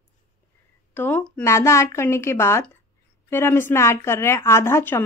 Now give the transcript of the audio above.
तो मैदा ऐड करने के बाद फिर हम इसमें ऐड कर रहे हैं आधा चम्मच।